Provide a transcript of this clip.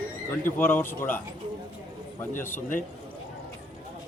24 hours కూడా పనిచేస్తుంది.